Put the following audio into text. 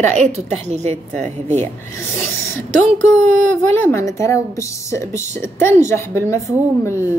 القراءات والتحليلات هذيا. Donc voilà، معناتها راهو باش تنجح بالمفهوم.